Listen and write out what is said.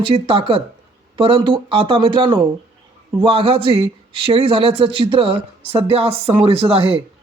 ताकद, परंतु आता मित्रांनो, वाघाची शेळी झाल्याचं चित्र सध्या समोर दिसत आहे.